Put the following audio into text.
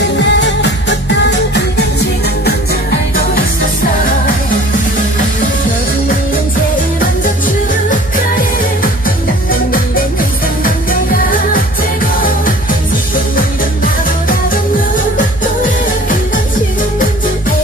어떤 그런 친구인 줄 알고 있었어. 좋은 일은 제일 먼저 축하를, 나쁜 일은 항상 내가 되고 슬픈 일은 나보다도 눈물을 그런 친구인 줄.